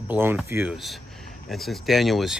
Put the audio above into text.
Blown fuse. And since Daniel was